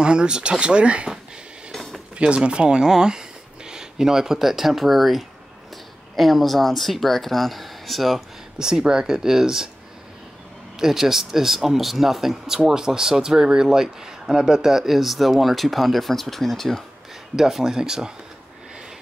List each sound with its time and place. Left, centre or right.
0.0 s speech: centre
1.7 s a sound: centre
2.1 s speech: right; by 8.2 s centre
8.5 s speech: centre
10.8 s speech: centre
17.4 s speech: centre